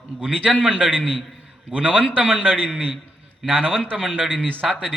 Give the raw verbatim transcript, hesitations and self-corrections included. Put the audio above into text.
गुणीजन मंडळींनी, गुणवंत मंडळींनी, ज्ञानवंत मंडळींनी साथ.